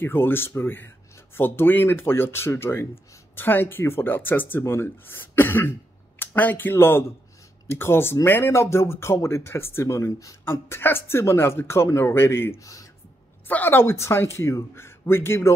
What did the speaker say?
You, Holy Spirit, for doing it for your children. Thank you for their testimony. Thank you, Lord, because many of them will come with a testimony, and testimony has been coming already. Father, we thank you. We give the